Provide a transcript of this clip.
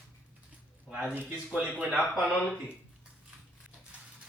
આજે ખિસકોલી કોઈને આપવાનો નથી.